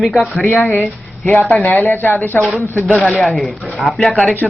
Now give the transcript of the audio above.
भूमिका खरी आहे हे आता न्यायालयाच्या आदेशावरून सिद्ध झाले आहे. आपल्या कार्यक्षेत्रात.